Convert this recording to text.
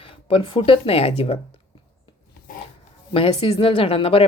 पण फुटत नाही अजिबात. मग ह्या सीजनल झाडांना बऱ्या.